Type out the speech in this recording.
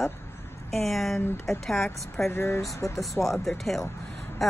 Up and attacks predators with the swat of their tail.